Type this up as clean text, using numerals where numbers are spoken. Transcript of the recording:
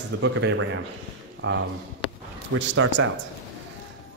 Is the Book of Abraham, which starts out.